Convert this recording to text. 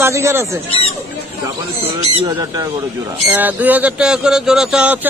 বাজিগার আছে? 2000 টাকা করে জোড়া। 2000 টাকা করে জোড়া চাওয়া হচ্ছে।